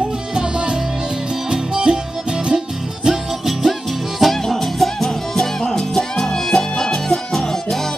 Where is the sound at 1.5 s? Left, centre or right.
Right.